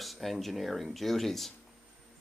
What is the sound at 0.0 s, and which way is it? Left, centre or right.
Speech, centre.